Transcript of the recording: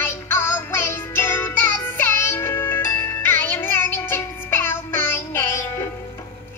I always do the same. I am learning to spell my name.